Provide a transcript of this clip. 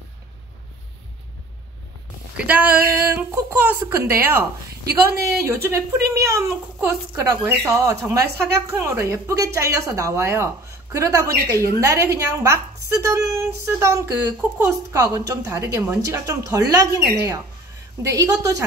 그 다음 코코허스크인데요. 이거는 요즘에 프리미엄 코코허스크라고 해서 정말 사각형으로 예쁘게 잘려서 나와요. 그러다 보니까 옛날에 그냥 막 쓰던 그 코코허스크하고는 좀 다르게 먼지가 좀 덜 나기는 해요. 근데 이것도